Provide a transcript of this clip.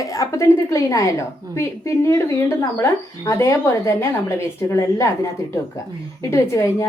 അപ്പം തന്നെ ഇത് ക്ലീൻ ആയല്ലോ. പിന്നീട് വീണ്ടും നമ്മൾ അതേപോലെ തന്നെ നമ്മുടെ വേസ്റ്റുകളെല്ലാം അതിനകത്ത് ഇട്ട് വെക്കുക. ഇട്ട് വെച്ച് കഴിഞ്ഞാൽ.